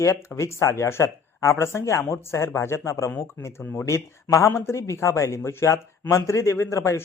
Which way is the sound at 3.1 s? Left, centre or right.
Left.